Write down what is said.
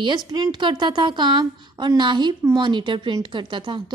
Print करता था काम और ना ही मॉनिटर प्रिंट करता था। तो।